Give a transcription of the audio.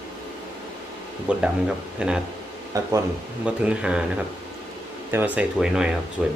บดดำครับขนาดอากอนบ่ถึงหานะครับ แต่ว่าใส่ถ้วยหน่อยครับสวย